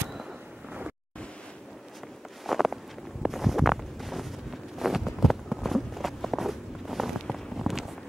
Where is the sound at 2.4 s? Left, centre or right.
Centre.